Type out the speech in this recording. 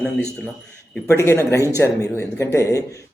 అభినందిస్తున్నా. ఇప్పటికైనా గ్రహించారు మీరు. ఎందుకంటే.